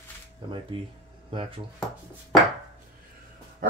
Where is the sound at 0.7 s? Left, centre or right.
Right.